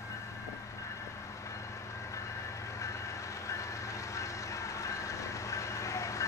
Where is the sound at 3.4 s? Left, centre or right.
Left.